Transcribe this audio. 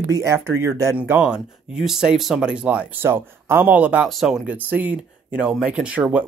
Be after you're dead and gone, you save somebody's life. So I'm all about sowing good seed, you know, making sure what